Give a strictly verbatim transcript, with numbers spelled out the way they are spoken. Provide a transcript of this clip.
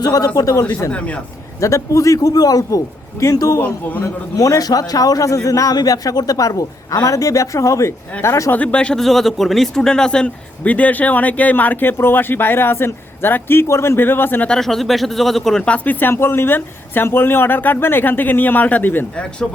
যোগাযোগ করতে বলতেছেন। আমি আছি। যাদের পুঁজি খুবই অল্প, কিন্তু খুব অল্প, মনে করো দুই লাখ, মনে সৎ সাহস আছে যে না, আমি ব্যবসা করতে পারবো, আমার দিয়ে ব্যবসা হবে, তারা সজীব ভাইয়ের সাথে যোগাযোগ করবেন। স্টুডেন্ট আছেন, বিদেশে অনেকেই মার খেয়ে প্রবাসী বাইরে আছেন, যারা কি করবেন ভেবে পাচ্ছেন না, তারা সজীব ভাইয়ের সাথে যোগাযোগ করবেন। পাঁচ পিস স্যাম্পল নেবেন, স্যাম্পল নিয়ে অর্ডার কাটবেন, এখান থেকে নিয়ে মালটা দিবেন। একশো।